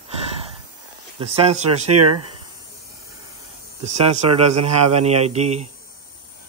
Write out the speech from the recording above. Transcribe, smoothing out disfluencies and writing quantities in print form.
The sensor's here. The sensor doesn't have any ID.